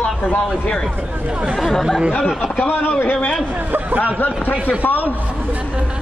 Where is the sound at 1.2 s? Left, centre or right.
Right.